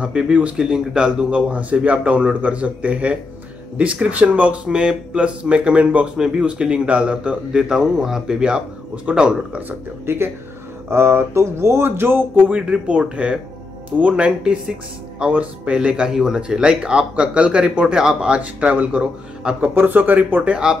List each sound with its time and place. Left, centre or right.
0.0 s a man's voice: right
0.6 s a man's voice: centre
1.5 s a man's voice: right
4.6 s a man's voice: right
6.1 s a man's voice: right
10.0 s speech: right
12.4 s a man's voice: right
18.3 s a man's voice: right
19.7 s speech: right